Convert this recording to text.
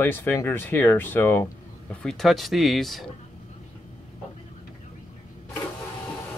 Place fingers here, so if we touch these,